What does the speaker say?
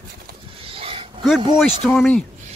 Good boy, Stormy.